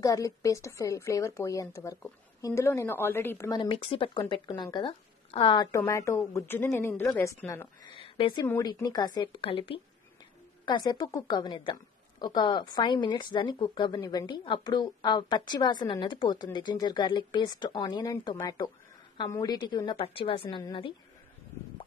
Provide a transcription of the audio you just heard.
Garlic paste flavour పోయేంత వరకు. ఇందులో నేను ఆల్రెడీ ఇప్పుడు మనం మిక్సీ పట్టుకొని పెట్టుకున్నాం కదా, ఆ టొమాటో గుజ్జుని నేను ఇందులో వేస్తున్నాను. వేసి మూడింటిని కాసేపు కలిపి కాసేపు కుక్ అవ్వనిద్దాం. ఒక 5 మినిట్స్ దాన్ని కుక్ అవ్వనివ్వండి. అప్పుడు ఆ పచ్చి వాసన అన్నది పోతుంది. Ginger garlic paste, onion and tomato ఆ మూడింటికి ఉన్న పచ్చి వాసన అన్నది.